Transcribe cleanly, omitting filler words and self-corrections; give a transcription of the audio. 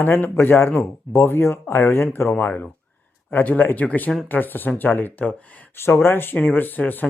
આનંદ બજારનું ભવ્ય આયોજન કરવામાં આવેલું. રાજુલા એજ્યુકેશન ટ્રસ્ટ સંચાલિત સૌરાષ્ટ્ર યુનિવર્સિટી.